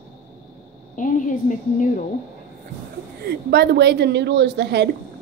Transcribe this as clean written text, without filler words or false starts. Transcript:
And his McNoodle. By the way, the noodle is the head.